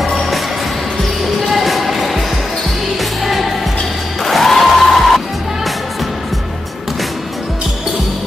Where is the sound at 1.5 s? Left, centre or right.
Centre.